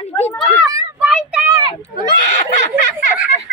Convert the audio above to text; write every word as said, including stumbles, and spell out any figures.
Twenty!